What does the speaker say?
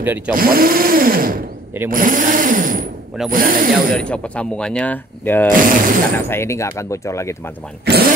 Udah dicopot. Jadi mudah-mudahan aja udah dicopot sambungannya, kandang saya ini nggak akan bocor lagi teman-teman.